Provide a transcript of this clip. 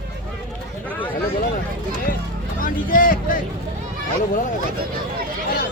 Hello, बोला ना. Hello, बोला ना काका.